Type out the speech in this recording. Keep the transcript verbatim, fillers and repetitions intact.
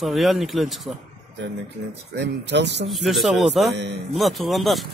Реальный клиент чыкса. Реальный клиент чыкса. Эми чалышсын. Сүйлөшсө болот, а? Мына, туугандар.